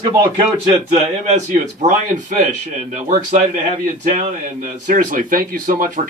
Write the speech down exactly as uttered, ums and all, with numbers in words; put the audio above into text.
Basketball coach at uh, M S U, it's Brian Fish, and uh, we're excited to have you in town. And uh, seriously, thank you so much for